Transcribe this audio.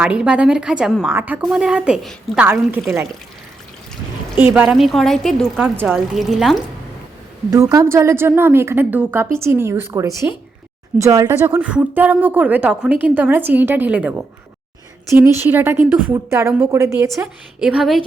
বাড়ির বাদামের খাজা মা ঠাকুমাদের হাতে দারুণ খেতে লাগে। এবার আমি কড়াইতে 2 কাপ জল দিয়ে দিলাম। 2 কাপ জলের জন্য আমি এখানে 2 কাপই চিনি ইউজ করেছি। জলটা যখন ফুটতে আরম্ভ করবে তখনই কিন্তু আমরা চিনিটা ঢেলে দেবো। চিনির শিরাটা কিন্তু ফুটতে আরম্ভ করে দিয়েছে। এভাবেই।